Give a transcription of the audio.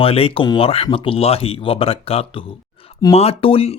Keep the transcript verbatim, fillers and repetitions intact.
അലൈക്കും വറഹ്മത്തുള്ളാഹി വബറകാതുഹു. മാട്ടൂൽ.